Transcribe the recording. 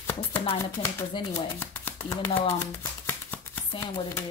What's the Nine of Pentacles anyway? Even though I'm saying what it